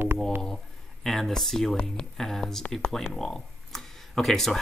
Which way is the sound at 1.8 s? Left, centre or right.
Centre.